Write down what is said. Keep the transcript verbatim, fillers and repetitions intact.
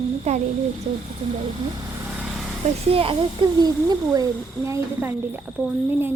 തലയിൽ വെച്ച് കൊടുത്തിട്ടുണ്ടായിരുന്നു. പക്ഷേ അതൊക്കെ വിരിഞ്ഞ് പോവായിരുന്നു. ഞാൻ ഇത് കണ്ടില്ല. അപ്പോൾ ഒന്ന് ഞാൻ.